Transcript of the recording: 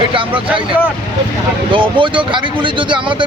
এটা আমরা চাই না। তো অবৈধ গাড়িগুলি যদি আমাদের